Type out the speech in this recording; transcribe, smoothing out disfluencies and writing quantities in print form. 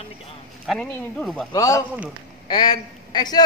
Kan ini dulu, Bang. Roll. Mundur. And action.